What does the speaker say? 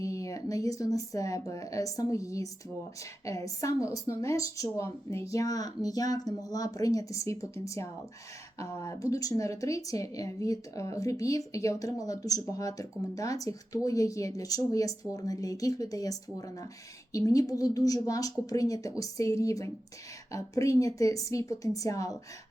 Наїзду на себе, самоїдство. Саме основне, що я ніяк не могла прийняти свій потенціал. Будучи на ретриті, від грибів я отримала дуже багато рекомендацій, хто я є, для чого я створена, для яких людей я створена. І мені було дуже важко прийняти ось цей рівень, прийняти свій потенціал.